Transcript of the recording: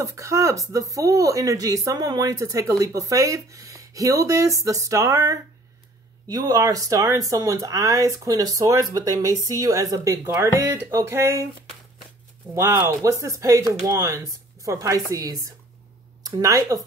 Of Cups, the Fool energy. Someone wanting to take a leap of faith. Heal this, the Star. You are a star in someone's eyes, Queen of Swords, but they may see you as a bit guarded, okay? Wow, what's this Page of Wands for Pisces? Knight of